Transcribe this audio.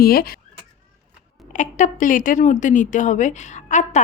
নিয়ে একটা প্লেটের মধ্যে নিতে হবে। আর।